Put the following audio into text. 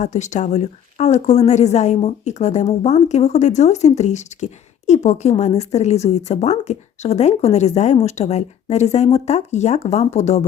Щавелю, але коли нарізаємо і кладемо в банки, виходить зовсім трішечки. І поки у мене стерилізуються банки, швиденько нарізаємо щавель. Нарізаємо так, як вам подобається.